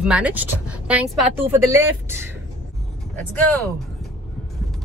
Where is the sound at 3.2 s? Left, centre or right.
Centre.